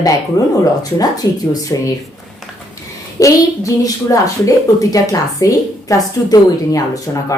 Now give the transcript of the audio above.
ব্যাকরণ ও রচনা তৃতীয় শ্রেণীর। এই জিনিসগুলো আসলে প্রতিটা ক্লাসেই, ক্লাস 2তেও এটা নিয়ে আলোচনা করা।